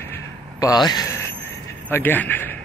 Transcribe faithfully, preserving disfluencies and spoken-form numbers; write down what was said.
But again,